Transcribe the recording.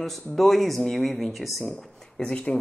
2025. Existem